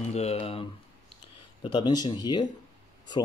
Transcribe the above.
The that I mentioned here, from